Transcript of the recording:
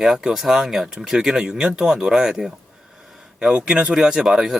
대학교 4학년, 좀 길게는 6년 동안 놀아야 돼요. 야, 웃기는 소리 하지 마라. 요새.